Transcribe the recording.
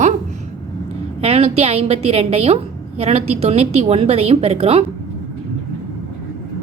752ஐயும் 299ஐயும் பெருக்கிறோம்.